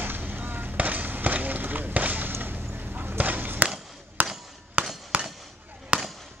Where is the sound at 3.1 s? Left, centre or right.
Right.